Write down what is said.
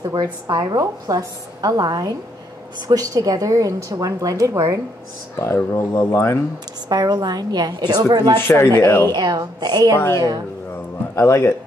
The word spiral plus a line squished together into one blended word. Spiral line? Spiral line, yeah. It Just overlaps on the L. The A and the L. Spiral line. I like it.